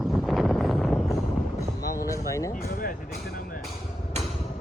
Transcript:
মামুনের ভাই না? কিভাবে আছে দেখছেন আপনি?